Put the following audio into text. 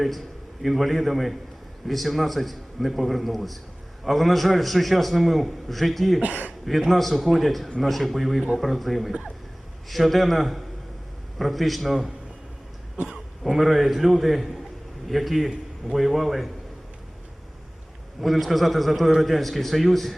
Інвалідами, 18 не повернулося. Але, на жаль, в сучасному житті від нас уходять наші бойові побратими. Щоденно практично помирають люди, які воювали, будемо сказати, за той Радянський Союз.